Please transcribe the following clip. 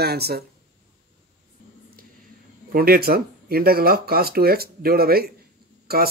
Answer. 28 sum, integral of cos 2x divided by cos.